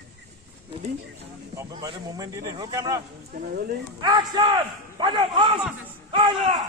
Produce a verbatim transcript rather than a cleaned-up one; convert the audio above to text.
Ready? বাইরে movement দিয়ে roll camera. Camera rolling. Action! বাইরে।